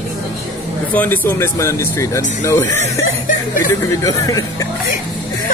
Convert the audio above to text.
We found this homeless man on the street and now we took him down.